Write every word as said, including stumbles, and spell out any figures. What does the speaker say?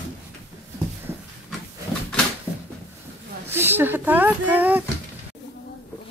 Takk, takk.